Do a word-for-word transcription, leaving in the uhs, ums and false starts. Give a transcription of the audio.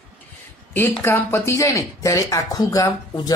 એક કામ પતી જાય ને ત્યારે આખું ગામ ઉજાગર.